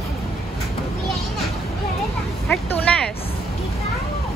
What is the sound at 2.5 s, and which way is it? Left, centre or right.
Speech, centre.